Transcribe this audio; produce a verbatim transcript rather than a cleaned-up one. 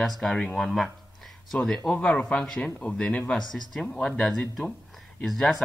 Just carrying one mark. So the overall function of the nervous system, what does it do? It's just